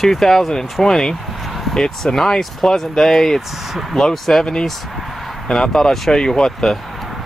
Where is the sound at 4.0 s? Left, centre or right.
Centre.